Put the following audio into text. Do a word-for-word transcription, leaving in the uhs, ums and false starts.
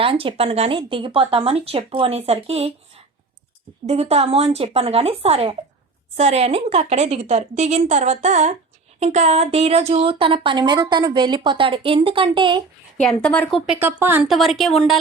అని చెప్పాను కానీ దిగిపోతామని చెప్పు అనేసరికి దిగుతాము అని చెప్పాను కానీ సరే సరే అని ఇంకా అక్కడే దిగుతారు. దిగిన తర్వాత ఇంకా ధీరజు తన పని మీద తను వెళ్ళిపోతాడు. ఎందుకంటే ఎంతవరకు పికప్ అంతవరకే ఉండాలి.